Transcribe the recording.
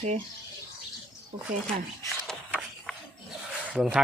โอเคค่ะ เบิ่งทาง